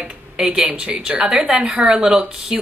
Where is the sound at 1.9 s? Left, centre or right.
Centre.